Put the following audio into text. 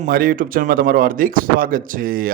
મારી યુટ્યુબ ચેનલમાં તમારું હાર્દિક સ્વાગત છે.